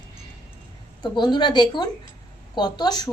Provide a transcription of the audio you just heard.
তো বন্ধুরা দেখুন কত।